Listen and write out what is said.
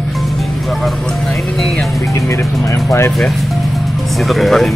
Ini juga karbon. Nah, ini nih yang bikin mirip sama M5 ya. Si tekukan ini.